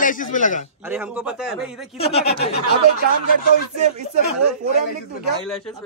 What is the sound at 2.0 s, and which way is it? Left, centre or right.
Speech, centre.